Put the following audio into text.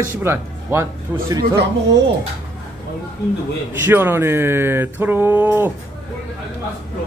10을 1, 2, 3 털어. 안 먹어? 근데 왜? 희한하네. 털어.